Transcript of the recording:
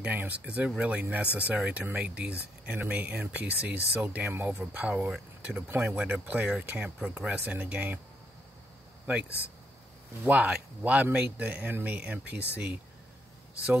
Games, is it really necessary to make these enemy NPCs so damn overpowered to the point where the player can't progress in the game? Like, why? Why make the enemy NPC so